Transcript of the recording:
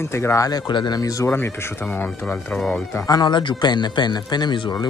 Integrale, quella della misura mi è piaciuta molto l'altra volta. Ah no, laggiù penne, penne, penne misura. Le